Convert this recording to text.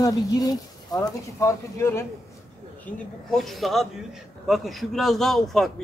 Bir girin. Aradaki farkı görün. Şimdi bu koç daha büyük. Bakın şu biraz daha ufak bir.